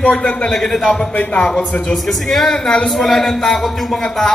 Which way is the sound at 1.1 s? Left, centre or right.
Left.